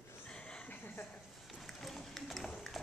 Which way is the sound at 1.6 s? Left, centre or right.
Centre.